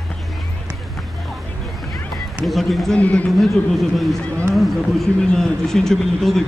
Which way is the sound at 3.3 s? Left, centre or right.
Centre.